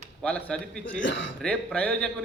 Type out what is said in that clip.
వాళ్ళకి చదివించి రేపు ప్రయోజకుని.